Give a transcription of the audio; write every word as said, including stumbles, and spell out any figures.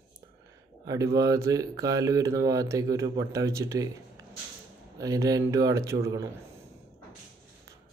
അടിഭാഗത്ത് കാല് വരുന്ന ഭാഗത്തേക്ക് ഒരു പട്ട വെച്ചിട്ട് അതിന്റെ എൻഡും അടച്ചു കൊടുക്കണം.